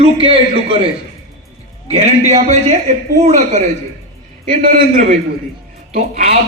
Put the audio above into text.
કે એટલું કરે છે, ગેરંટી આપે છે એ પૂર્ણ કરે છે, એ નરેન્દ્રભાઈ મોદી. તો આ.